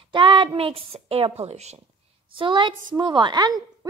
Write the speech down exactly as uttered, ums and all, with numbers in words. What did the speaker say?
That makes air pollution. So let's move on. And